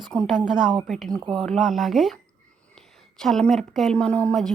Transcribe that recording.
వేసుకుంటాం కదా ఆవపెట్టిన కూరలో. అలాగే చల్లమిరపకాయలు మనం మజ్జిగ.